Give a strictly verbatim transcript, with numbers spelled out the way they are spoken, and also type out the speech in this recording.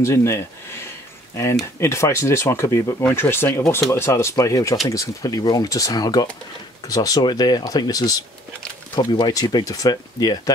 In there. And interfacing this one could be a bit more interesting. I've also got this other display here, which I think is completely wrong. It's just something I got because I saw it there. I think this is probably way too big to fit. Yeah, that.